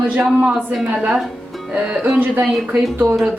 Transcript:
Kullanacağım malzemeler önceden yıkayıp doğradığım.